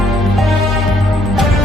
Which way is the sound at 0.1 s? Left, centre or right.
Centre.